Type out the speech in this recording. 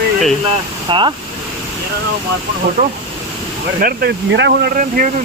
ಹಾ, ಫೋಟೋ ನೀರಾಗ ಹೋಗಿ ನಡ್ರಿ ಅಂತ ಹೇಳಿ.